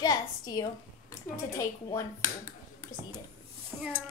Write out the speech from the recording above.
Suggest you to take one full. Just eat it. Yeah.